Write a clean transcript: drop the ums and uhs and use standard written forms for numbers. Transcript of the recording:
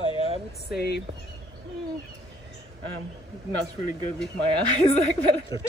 I would say, I'm not really good with my eyes like that.